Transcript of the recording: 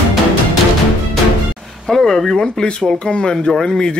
Hello everyone, please welcome and join me.